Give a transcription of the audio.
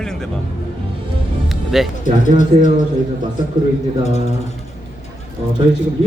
힐링 대박. 네. 네, 안녕하세요. 저희는 마사크루입니다. 저희 지금.